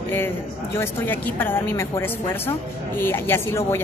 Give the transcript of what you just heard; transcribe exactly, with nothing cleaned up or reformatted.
Eh, yo estoy aquí para dar mi mejor esfuerzo y, y así lo voy a